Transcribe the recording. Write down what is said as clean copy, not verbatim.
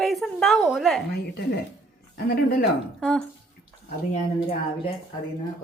Space ഉണ്ടാവോ അല്ലേ? വൈകിട്ടല്ലേ. എന്നിട്ടുണ്ടല്ലോ, അത് ഞാനിന്ന് രാവിലെ അതിൽ നിന്ന്.